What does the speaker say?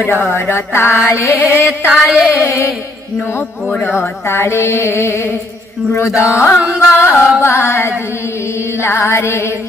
ତାଳେ ତାଳେ ନୂପୁର ତାଳେ ମୃଦଙ୍ଗ ବାଜିଲା ରେ।